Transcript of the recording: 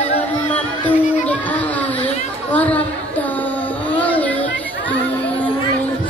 Maghdubi alaihim waladdallin. Amin.